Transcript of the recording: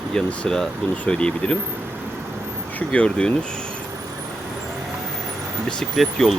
Yanı sıra bunu söyleyebilirim. Şu gördüğünüz bisiklet yolları.